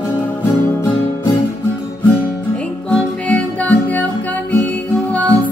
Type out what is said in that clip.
Encomenda teu caminho ao